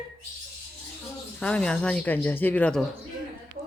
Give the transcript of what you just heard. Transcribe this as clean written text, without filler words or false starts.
사람이 안 사니까 이제 제비라도.